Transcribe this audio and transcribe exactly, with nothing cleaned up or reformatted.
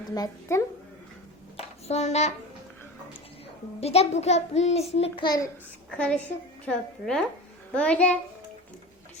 Ettim. Sonra bir de bu köprünün ismi Kar- Karışık Köprü. Böyle.